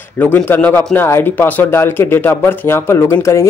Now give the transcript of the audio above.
Login करना होगा, अपना आईडी पासवर्ड डाल के date of birth यहाँ पर लॉगिन करेंगे।